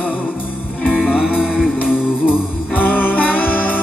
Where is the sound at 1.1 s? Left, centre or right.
Centre.